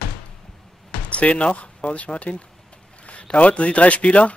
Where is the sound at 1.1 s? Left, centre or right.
Left.